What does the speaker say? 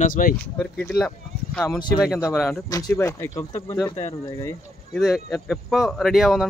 ഭായ്. ഒരു കിട്ടില്ല. ആ മുൻഷി ഭായിക്ക് എന്താ പറയാനുണ്ട്? മുൻഷി ഭായ്, कब तक बन के तैयार हो जाएगा ये? ഇത് എപ്പോൾ റെഡി ആവുമെന്നാണ്?